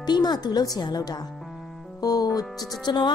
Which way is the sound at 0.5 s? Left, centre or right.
Left.